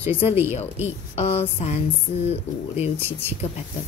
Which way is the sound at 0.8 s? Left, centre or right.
Left.